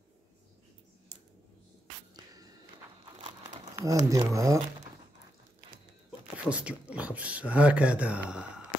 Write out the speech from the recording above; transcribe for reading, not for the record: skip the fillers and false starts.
غنديروها في وسط الخبز هكذا.